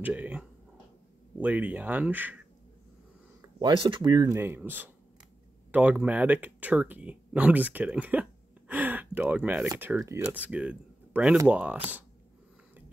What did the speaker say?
Lady Ange. Why such weird names? Dogmatic Turkey. No, I'm just kidding. Dogmatic Turkey, that's good. Branded Loss.